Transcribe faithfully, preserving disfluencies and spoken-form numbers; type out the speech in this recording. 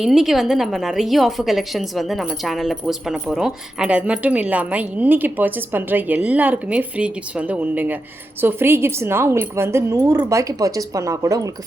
இன்றைக்கி வந்து நம்ம நிறைய ஆஃபர் கலெக்ஷன்ஸ் வந்து நம்ம சேனலில் போஸ்ட் பண்ண போகிறோம். அண்ட் அது மட்டும் இல்லாமல் இன்றைக்கி பர்ச்சேஸ் பண்ணுற எல்லாருக்குமே ஃப்ரீ கிஃப்ட்ஸ் வந்து உண்டுங்க. ஸோ ஃப்ரீ கிஃப்ட்ஸ்னால் உங்களுக்கு வந்து நூறுரூபாய்க்கு பர்ச்சேஸ் பண்ணால் கூட உங்களுக்கு.